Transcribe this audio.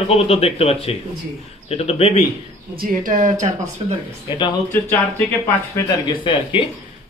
কবুতর দেখতে পাচ্ছি। জি। এটা তো বেবি। জি, এটা 4-5 ফেদার গেছে। এটা হচ্ছে 4 থেকে 5 ফেদার গেছে আর কি।